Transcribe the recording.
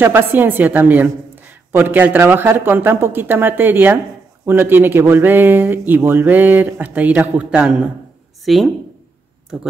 Mucha paciencia también, porque al trabajar con tan poquita materia, uno tiene que volver y volver hasta ir ajustando, ¿sí? Toco.